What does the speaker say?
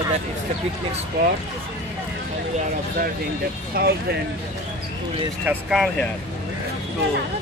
That it's a picnic spot, and we are observing that thousand tourists has come here to.